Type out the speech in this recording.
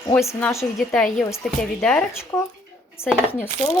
Ось в наших дітей є ось таке відеречко. Це їхнє соло.